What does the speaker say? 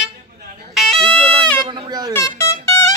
இதெல்லாம் இங்கே பண்ண முடியாது.